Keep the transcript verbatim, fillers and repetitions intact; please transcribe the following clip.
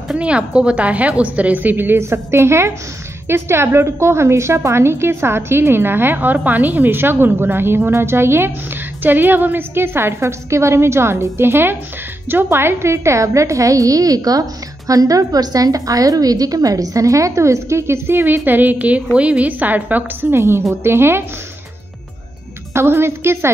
ने आपको बताया है उस तरह से भी ले सकते हैं। इस टैबलेट को हमेशा पानी के साथ ही लेना है और पानी हमेशा गुनगुना ही होना चाहिए। चलिए अब हम इसके साइड इफ़ेक्ट्स के बारे में जान लेते हैं। जो pile tree tablet है ये एक hundred percent Ayurvedic medicine है, तो इसके किसी भी तरह के कोई भी साइड इफ़ेक्ट्स नहीं होते हैं। अब हम इसके साइड